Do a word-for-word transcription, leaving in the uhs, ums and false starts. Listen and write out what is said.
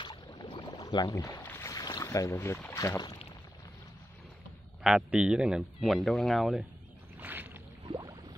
หลัง ได้ไปเลยนะครับ ปลาตีเลยเนี่ยหมุนเด้าเงาเลย